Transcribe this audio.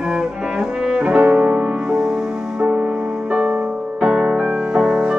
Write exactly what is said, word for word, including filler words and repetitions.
(no speech)